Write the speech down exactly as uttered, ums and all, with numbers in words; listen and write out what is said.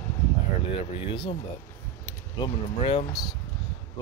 I hardly ever use them, but aluminum rims.